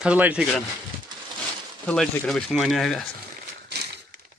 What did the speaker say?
تھاو لایٹ یِتھَے کٲٹھۍ۔ تھاو لایٹ یِتھَے کٲٹھۍ، وٕچھ مۄہنیو آسہِ اَصٕل۔